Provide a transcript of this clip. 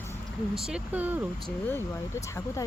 그리고 실크로즈 이 아이도 자구.